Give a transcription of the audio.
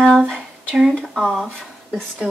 I've turned off the stove.